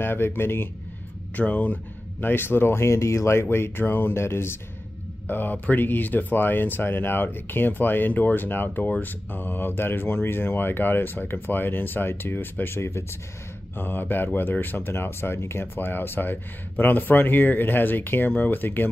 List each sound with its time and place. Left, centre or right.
0.0 s speech: left
1.3 s speech: centre